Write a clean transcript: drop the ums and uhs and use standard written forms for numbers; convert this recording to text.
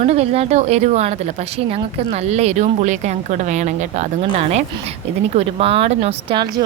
അതുകൊണ്ട് വലുതായിട്ട് എരിവ് കാണത്തില്ല. പക്ഷേ ഞങ്ങൾക്ക് നല്ല എരിവും പുളിയൊക്കെ ഞങ്ങൾക്ക് ഇവിടെ വേണം കേട്ടോ. അതുകൊണ്ടാണ് ഇതെനിക്ക് ഒരുപാട് നൊസ്റ്റാൾജിയ.